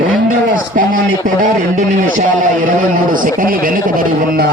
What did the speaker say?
రెండవ స్థానాన్ని కూడా 2 నిమిషాల 23 సెకండ్లు వెనుకబడి ఉన్న.